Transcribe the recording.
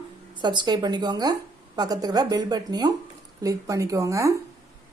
Subscribe பண்ணிக்கோங்க. பக்கத்துக்கு bell பட்டனையும் கிளிக் பண்ணிக்கோங்க.